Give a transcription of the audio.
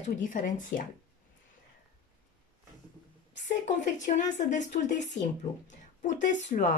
Diferențial. Se confecționează destul de simplu. Puteți lua